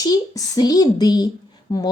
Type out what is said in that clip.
Сліди.